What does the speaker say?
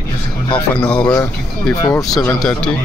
Half an hour before 7:30.